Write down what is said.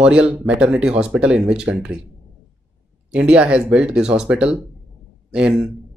Memorial Maternity Hospital in which country? India has built this hospital in